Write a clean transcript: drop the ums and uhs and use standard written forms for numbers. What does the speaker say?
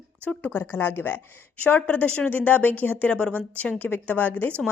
ಸುಟ್ಟು ಕರಕಲಾಗಿವೆ. ಶಾರ್ಟ್ ಪ್ರದರ್ಶನದಿಂದ ಬೆಂಕಿ ಹತ್ತಿರ ಬರುವ ಶಂಕೆ ವ್ಯಕ್ತವಾಗಿದೆ. ಸುಮಾರು.